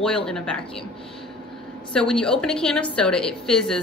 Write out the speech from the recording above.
Oil in a vacuum. So when you open a can of soda, it fizzes.